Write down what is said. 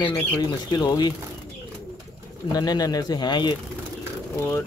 में थोड़ी मुश्किल होगी, नन्हे नन्हे से हैं ये। और।